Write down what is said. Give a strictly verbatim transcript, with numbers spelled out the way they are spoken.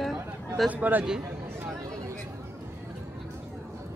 Entonces por allí.